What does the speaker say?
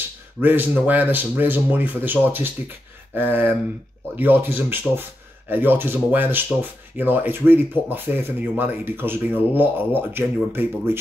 Raising awareness and raising money for this autistic, the autism stuff, the autism awareness stuff. You know, it's really put my faith in humanity because there's been a lot of genuine people reaching.